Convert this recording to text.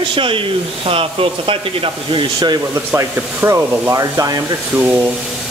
To show you, folks, I thought I'd take the opportunity to show you what it looks like to probe a large diameter tool.